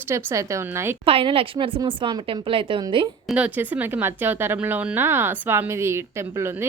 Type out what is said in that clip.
Steps అయితే ఉన్నాయి. పైన లక్ష్మీ నరసింహస్వామి టెంపుల్ అయితే ఉంది. కింద వచ్చేసి మనకి మత్స్య అవతారంలో ఉన్న స్వామిది టెంపుల్ ఉంది.